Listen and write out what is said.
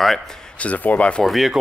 All right, this is a 4x4 vehicle.